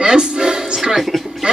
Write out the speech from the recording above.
S straight.